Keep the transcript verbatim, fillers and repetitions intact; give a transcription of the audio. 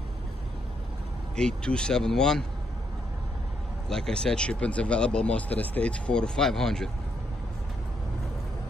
eight two seven one. Like I said, shipping's available most of the states, four to five hundred.